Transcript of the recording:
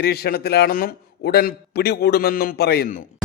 നിരീക്ഷണത്തിലാണെന്നും ഉടൻ പിടികൂടുമെന്നും പറയുന്നു.